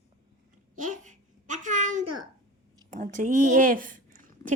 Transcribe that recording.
F দেখান তো। আচ্ছা, EF। ঠিক।